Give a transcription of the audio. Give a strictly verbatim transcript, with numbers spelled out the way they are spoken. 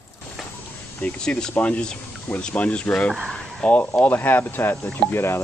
You can see the sponges, where the sponges grow, all, all the habitat that you get out of.